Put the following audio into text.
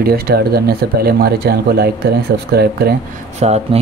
Video start करने से पहले हमारे चैनल को लाइक करें, सब्सक्राइब करें, साथ में।